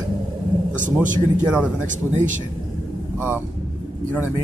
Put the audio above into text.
That's the most you're going to get out of an explanation. You know what I mean?